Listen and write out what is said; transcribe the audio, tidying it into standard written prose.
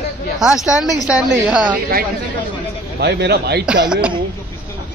हाँ, standing standing, हाँ। भाई, मेरा बाइक चालू है वो।